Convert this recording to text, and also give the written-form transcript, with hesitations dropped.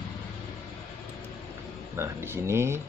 Nah, di sini.